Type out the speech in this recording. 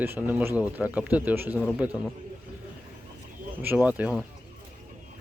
Що неможливо, треба коптити, його щось з ним робити, ну вживати його.